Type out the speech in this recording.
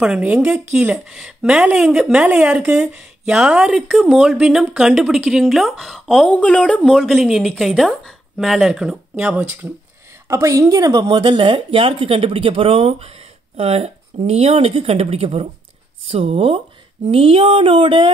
பண்ணணும். எங்கே? கீழே. மேலே எங்கே? மேலே யாருக்கு மோல் பின்னம் கண்டுபிடிக்கிறீங்களோ அவங்களோட மோல்களின் எண்ணிக்கை தான் மேலே இருக்கணும், ஞாபகம் வச்சுக்கணும். அப்போ இங்கே நம்ம முதல்ல யாருக்கு கண்டுபிடிக்க போகிறோம்? நியானுக்கு கண்டுபிடிக்க போகிறோம். ஸோ நியானோட